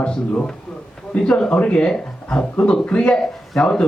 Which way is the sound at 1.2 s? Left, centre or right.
Centre.